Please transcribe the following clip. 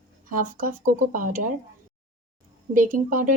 Half cup cocoa powder, baking powder.